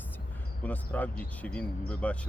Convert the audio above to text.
Бо насправді, чи він, ви бачили,